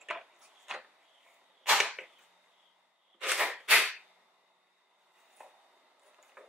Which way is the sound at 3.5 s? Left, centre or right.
Right.